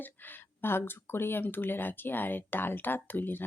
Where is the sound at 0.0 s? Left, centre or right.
Left.